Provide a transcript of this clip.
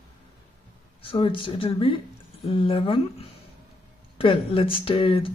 So it will be 11, 12. Let's stay.